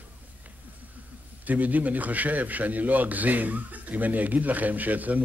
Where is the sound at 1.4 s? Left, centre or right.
Right.